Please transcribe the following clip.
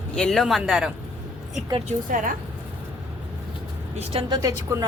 Yellow మందారం ఇక్కడ చూసారా, ఇష్టంతో తెచ్చుకున్న.